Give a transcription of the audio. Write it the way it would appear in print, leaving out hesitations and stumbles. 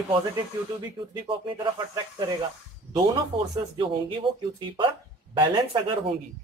Positive Q2 भी Q3 को अपनी तरफ अट्रैक्ट करेगा। दोनों फोर्सेस जो होंगी वो Q3 पर बैलेंस अगर होंगी।